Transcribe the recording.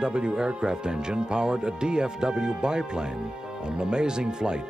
W aircraft engine powered a DFW biplane on an amazing flight.